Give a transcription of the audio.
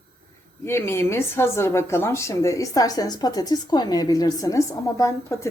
Yemeğimiz hazır bakalım. Şimdi isterseniz patates koymayabilirsiniz ama ben patates